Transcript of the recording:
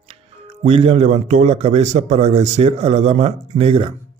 William levantó la cabeza para agradecer a la dama negra.